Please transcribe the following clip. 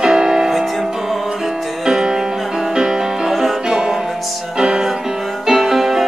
No hay tiempo de terminar para comenzar a amar.